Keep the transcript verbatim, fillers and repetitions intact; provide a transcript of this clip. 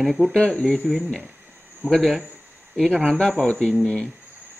කෙනෙකුට ලේසි වෙන්නේ නැහැ. මොකද ඒක රඳා පවතින්නේ.